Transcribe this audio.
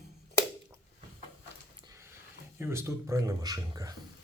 І ось тут пральна машинка.